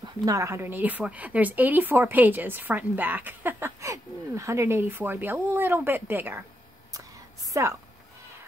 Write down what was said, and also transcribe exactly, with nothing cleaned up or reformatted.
Not a hundred eighty-four. There's eighty-four pages front and back. a hundred eighty-four would be a little bit bigger. So